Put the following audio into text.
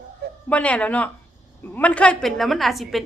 บ่แน่แล้วเนาะ มันเคยเป็นแล้วมันอาจสิเป็น